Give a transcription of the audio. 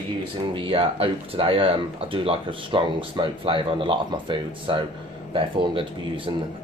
Using the oak today. I do like a strong smoke flavour on a lot of my food, so therefore I'm going to be using